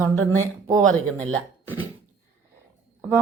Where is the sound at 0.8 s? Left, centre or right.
Centre.